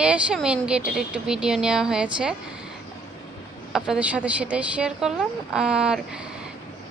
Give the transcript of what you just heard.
এসে মেন গেটের একটু ভিডিও নেওয়া হয়েছে, আপনাদের সাথে সেটাই শেয়ার করলাম। আর।